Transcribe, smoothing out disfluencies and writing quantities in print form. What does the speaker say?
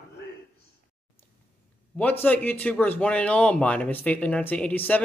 What's up, YouTubers one and all? My name is Faithley1987,